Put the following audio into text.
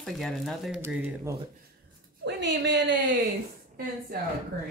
Forget another ingredient, Lord. We need mayonnaise and sour cream.